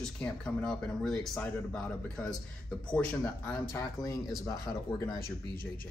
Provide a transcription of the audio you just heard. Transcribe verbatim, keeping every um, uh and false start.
Camp coming up, and I'm really excited about it because the portion that I'm tackling is about how to organize your B J J.